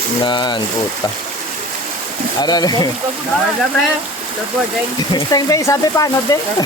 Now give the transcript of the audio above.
Nan, puta. Ara na. Pre. Steng be, sabi paano be?